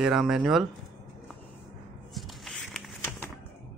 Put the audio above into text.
ये रहा मैनुअल।